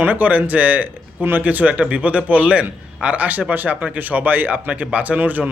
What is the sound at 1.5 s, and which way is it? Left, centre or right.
Speech, right.